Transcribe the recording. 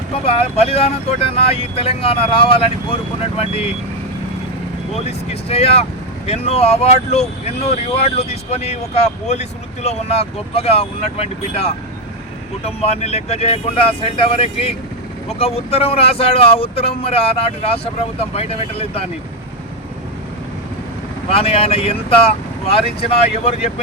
బలిదానంతో ఈ తెలంగాణ రావాలని కోరుకున్నటువంటి పోలీస్ కిష్టయ్య ఎన్నో అవార్డులు, ఎన్నో రివార్డులు తీసుకొని ఒక పోలీసు వృత్తిలో ఉన్న గొప్పగా ఉన్నటువంటి బిడ్డ కుటుంబాన్ని లెక్క చేయకుండా సెల్ టవర్ ఎక్కి ఒక ఉత్తరం రాశాడు. ఆ ఉత్తరం మరి ఆనాటి రాష్ట్ర ప్రభుత్వం బయట పెట్టలేదు దాన్ని. కానీ ఆయన ఎంత వారించినా ఎవరు చెప్పినా.